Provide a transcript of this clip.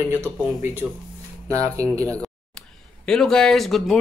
Nyo ito pong video na aking ginagawa. Hello guys, good morning.